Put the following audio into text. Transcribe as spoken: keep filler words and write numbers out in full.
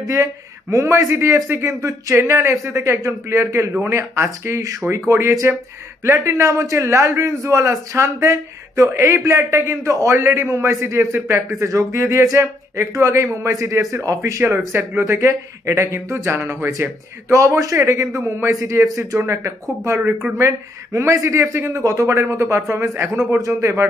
দিয়ে Mumbai city FC কিন্তু Chennai FC থেকে একজন প্লেয়ারকে লোনে আজকেই সই করিয়েছে। প্লেয়ারটির নাম হচ্ছে লালরিনজুয়ালা ছাংতে। তো এই প্লেয়ারটা কিন্তু অলরেডি মুম্বাই সিটি এফসির প্র্যাকটিসে যোগ দিয়ে দিয়েছে। একটু আগেই মুম্বাই সিটি এফসির অফিসিয়াল ওয়েবসাইটগুলো থেকে এটা কিন্তু জানানো হয়েছে। তো অবশ্যই এটা কিন্তু মুম্বাই সিটি এফসির জন্য একটা খুব ভালো recruitment. Mumbai city FC কিন্তু গতবারের মতো পারফরমেন্স এখনো পর্যন্ত এবার।